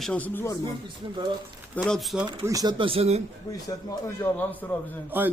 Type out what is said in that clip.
Şansımız var mı abi? İsmim Berat. Berat Usta, bu işletme senin. Bu işletme önce Allah'ın, sonra bizim. Aynen.